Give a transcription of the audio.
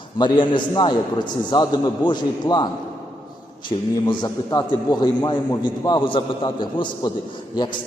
Марія не знає про ці задуми Божий план. Чи вміємо запитати Бога і маємо відвагу запитати: Господи, як